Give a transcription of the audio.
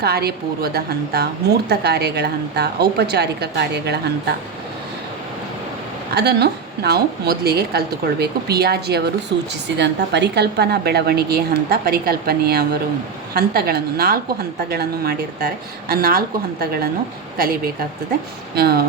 ಕಾರ್ಯಪೂರ್ವದ ಹಂತ, ಮೂರ್ತ ಕಾರ್ಯಗಳ ಹಂತ, ಔಪಚಾರಿಕ ಕಾರ್ಯಗಳ ಹಂತ. ಅದನ್ನು ನಾವು ಮೊದಲಿಗೆ ಕಲಿತುಕೊಳ್ಬೇಕು. ಪಿಯಾಜಿಯವರು ಸೂಚಿಸಿದಂಥ ಪರಿಕಲ್ಪನಾ ಬೆಳವಣಿಗೆಯ ಹಂತ, ಪರಿಕಲ್ಪನೆಯವರು ಹಂತಗಳನ್ನು, ನಾಲ್ಕು ಹಂತಗಳನ್ನು ಮಾಡಿರ್ತಾರೆ. ಆ ನಾಲ್ಕು ಹಂತಗಳನ್ನು ಕಲಿಬೇಕಾಗ್ತದೆ.